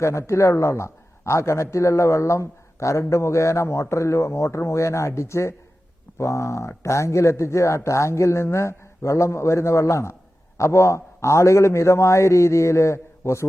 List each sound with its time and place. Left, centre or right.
0.0 s speech: left